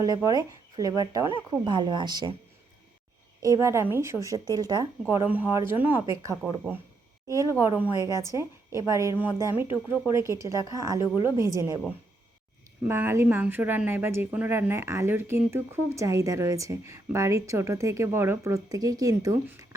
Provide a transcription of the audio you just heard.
হলে পরে ফ্লেভারটাও না খুব ভালো আসে। এবার আমি সর্ষের তেলটা গরম হওয়ার জন্য অপেক্ষা করব। তেল গরম হয়ে গেছে, এবার এর মধ্যে আমি টুকরো করে কেটে রাখা আলুগুলো ভেজে নেব। বাঙালি মাংস রান্নায় বা যে কোনো রান্নায় আলুর কিন্তু খুব চাহিদা রয়েছে। বাড়ির ছোট থেকে বড় প্রত্যেকেই কিন্তু।